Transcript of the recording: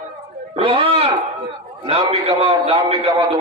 रोहन, नाम भी कमाओ, दाम भी कमाओ।